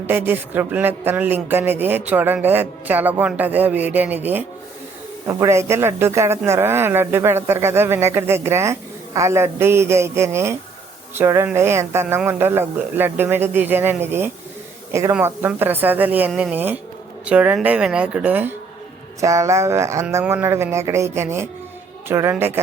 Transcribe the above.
అంటే డిస్క్రిప్షన్ ఇస్తాను లింక్ అనేది, చూడండి, చాలా బాగుంటుంది ఆ వీడియో అనేది. ఇప్పుడైతే లడ్డు కడుతున్నారు. లడ్డు పెడతారు కదా వినాయకుడి దగ్గర, ఆ లడ్డు ఇది అయితేనే చూడండి ఎంత అందంగా ఉందో లడ్డు మీద డిజైన్ అనేది. ఇక్కడ మొత్తం ప్రసాదాలు ఇవన్నీ చూడండి. వినాయకుడు చాలా అందంగా ఉన్నాడు వినాయకుడు అయితేని చూడండి.